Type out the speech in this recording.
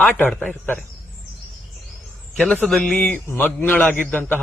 ಆಟ ಆಡ್ತಾ ಇರ್ತಾರೆ. ಕೆಲಸದಲ್ಲಿ ಮಗ್ನಳಾಗಿದ್ದಂತಹ.